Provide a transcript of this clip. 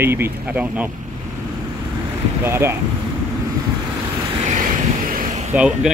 Maybe, I don't know. But I don't. So I'm going to